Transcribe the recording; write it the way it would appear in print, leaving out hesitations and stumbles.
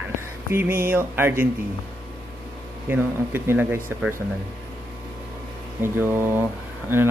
Female Argenti. You know, ang cute nila guys sa personal. Medyo ano.